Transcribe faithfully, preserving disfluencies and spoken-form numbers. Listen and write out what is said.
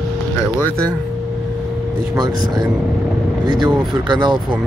Hey Leute, ich mache ein Video für Kanal von